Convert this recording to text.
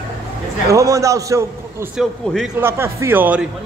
Eu vou mandar o seu currículo lá pra Fiore.